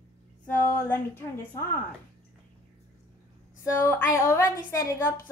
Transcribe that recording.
So let me turn this on. So I already set it up.